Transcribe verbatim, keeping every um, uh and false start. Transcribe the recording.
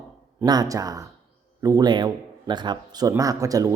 น่าจะ รู้แล้วนะครับ ส่วนมากก็จะรู้